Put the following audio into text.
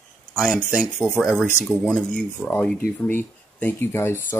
I am thankful for every single one of you for all you do for me. Thank you guys so